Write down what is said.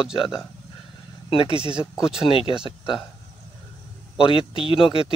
ज़्यादा। मैं किसी से कुछ नहीं कह सकता। और ये तीनों के।